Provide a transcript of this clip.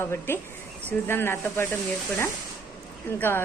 కాబట్టి చూద్దాం నాతో పాటు మీరు కూడా. ఇంకా.